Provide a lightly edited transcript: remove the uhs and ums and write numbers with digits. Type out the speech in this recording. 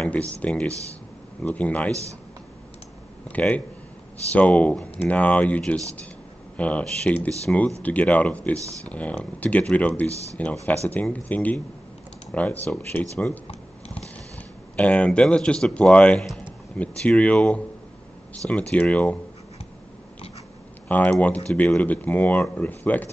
This thing is looking nice. Okay, so now you just shade this smooth to get out of this, to get rid of this, you know, faceting thingy, right? So shade smooth, and then let's just apply material, some material. I want it to be a little bit more reflective.